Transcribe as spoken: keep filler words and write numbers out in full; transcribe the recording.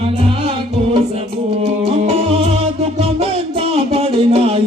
కోసము. అమ్మా, దుఃఖమెంత పడినా.